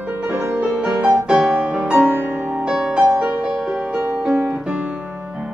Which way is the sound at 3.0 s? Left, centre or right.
Right.